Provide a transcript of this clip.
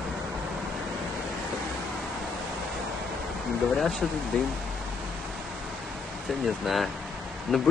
Говорят, что тут дым. Хотя не знаю. Но.